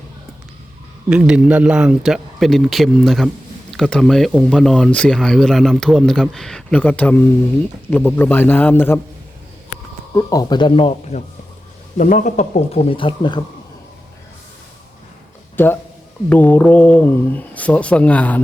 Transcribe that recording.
ดินด้านล่างจะเป็นดินเค็มนะครับ ก็ทำให้องค์พระนอนเสียหายเวลาน้ำท่วมนะครับ แล้วก็ทำระบบระบายน้ำนะครับ ออกไปด้านนอกนะครับ ด้านนอกก็ปรับปรุงภูมิทัศน์นะครับ จะดูโล่งสง่า